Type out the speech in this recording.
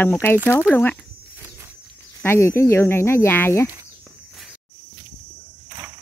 Một cây số luôn á. Tại vì cái vườn này nó dài á.